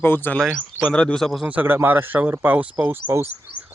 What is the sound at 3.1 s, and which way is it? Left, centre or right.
Speech, right.